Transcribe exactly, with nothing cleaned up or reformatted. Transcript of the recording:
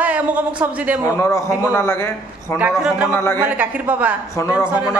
অমুক অমুক চব্জি দে মোক। সোণৰ অসমো নালাগে, সোণৰ অসমো নালাগে, গাখীৰ পাবা। সোণৰ অসমো।